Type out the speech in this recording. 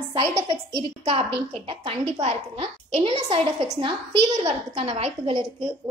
Side effects இருக்கா அப்படின்னு கேட்டால் கண்டிப்பாக இருக்குங்க. என்னென்ன சைடு எஃபெக்ட்ஸ்னா, ஃபீவர் வரதுக்கான வாய்ப்புகள் இருக்கு.